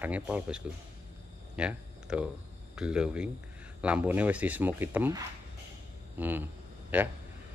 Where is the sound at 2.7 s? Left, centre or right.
Centre.